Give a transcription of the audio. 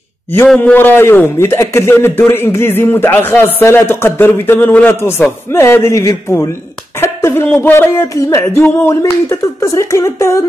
يوم وراء يوم يتأكد لأن الدوري الإنجليزي متعة خاصة لا تقدر بثمن ولا توصف. ما هذا ليفربول؟ حتى في المباريات المعدومة والميتة تسرقين.